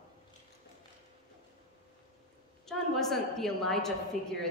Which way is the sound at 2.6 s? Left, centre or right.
Centre.